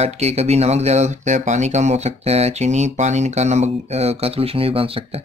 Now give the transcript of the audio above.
कि कभी नमक ज़्यादा हो सकता है, पानी कम हो सकता है, चीनी पानी का नमक का सोल्यूशन भी बन सकता है।